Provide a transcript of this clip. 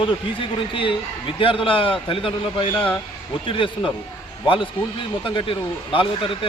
రోజు టీసీ గురించి విద్యార్థుల తల్లిదండ్రుల పైన ఒత్తిడి తెస్తున్నారు. వాళ్ళు స్కూల్ ఫీజు మొత్తం కట్టిరు, 4వ తరగతి.